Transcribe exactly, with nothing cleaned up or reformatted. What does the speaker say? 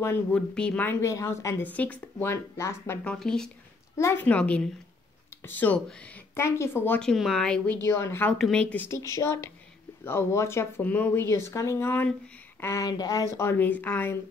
One would be Mine Warehouse, and the sixth one, last but not least, Life Noggin. So thank you for watching my video on how to make the stick shot. Uh, watch up for more videos coming on, and as always, I'm